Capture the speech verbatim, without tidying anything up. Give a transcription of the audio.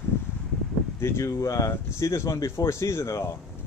Did you uh, see this one before season at all?